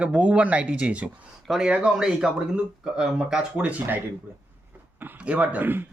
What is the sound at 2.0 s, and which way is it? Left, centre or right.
Speech, centre.